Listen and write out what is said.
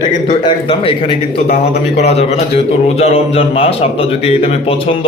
এটা কিন্তু একদম, এখানে কিন্তু দামাদামি করা যাবে না, যেহেতু রোজা রমজান মাস। আপনার যদি এই দামে পছন্দ